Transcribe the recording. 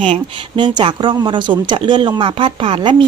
ห่ง เนื่องจากร่องมรสุมจะเลื่อนลงมาพาดผ่านและมี